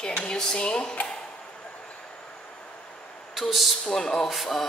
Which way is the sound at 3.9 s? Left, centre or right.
Centre.